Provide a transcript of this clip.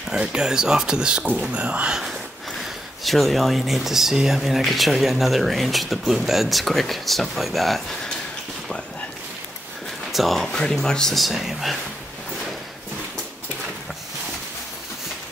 Alright guys, off to the school now. It's really all you need to see. I mean, I could show you another range with the blue beds quick, stuff like that. But it's all pretty much the same.